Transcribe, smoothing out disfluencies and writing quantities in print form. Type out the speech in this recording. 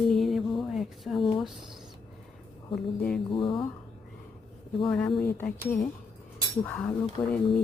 নিয়ে নেব 1 চামচ হলুদের গুঁড়ো। এবার আমি এটাকে ভালো করে।